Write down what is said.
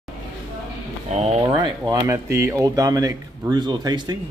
All right, well, I'm at the Old Dominick Brewzle tasting.